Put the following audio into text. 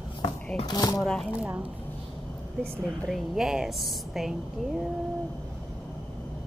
Kahit mumurahin lang. Please libre. Yes! Thank you.